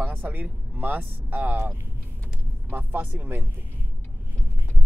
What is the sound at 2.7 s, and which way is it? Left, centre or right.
Speech, right.